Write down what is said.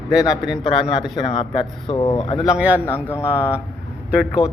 Then pininturahan na natin siya ng flats. So ano lang yan, hanggang third coat.